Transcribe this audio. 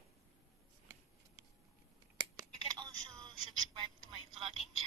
You can also subscribe to my vlogging channel.